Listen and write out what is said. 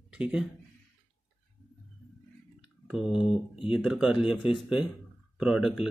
ठीक है, तो ये इधर कर लिया, फिर इस पर प्रोडक्ट।